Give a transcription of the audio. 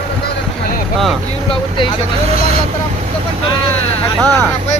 हा. लागला तर आपण पण. हा.